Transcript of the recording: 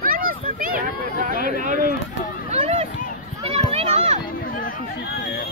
Magnus, forbi! Magnus! Spiller du ind over?